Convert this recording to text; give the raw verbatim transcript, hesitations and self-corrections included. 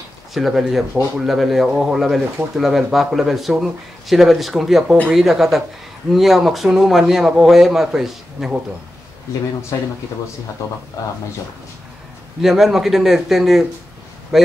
Se label ia fogo, label ia ojo, label ia futo, label baco, label sunu, se label desconfia povo ida kata nia maksunu ma nia makohe ma fez nia hoto. Lemeno sai ma kita bosi hatoba uh, major. Lemeno makida ne tende.